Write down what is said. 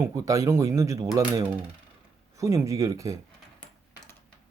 나 이런 거 있는지도 몰랐네요. 손이 움직여 이렇게.